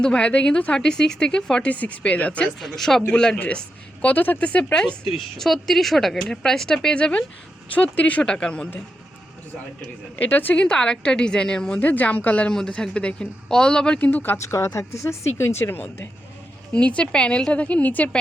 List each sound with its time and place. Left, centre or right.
0.0 s speech: centre
2.6 s speech: centre
4.0 s a woman's voice: left
5.4 s speech: centre
10.2 s speech: left
10.6 s speech: centre
11.8 s a woman's voice: left
12.5 s speech: centre
14.1 s speech: left
14.5 s speech: left
16.7 s a woman's voice: centre